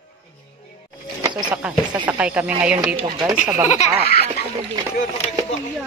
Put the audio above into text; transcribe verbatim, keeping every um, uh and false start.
So saka, sasakay kami ngayon dito guys sa bangka.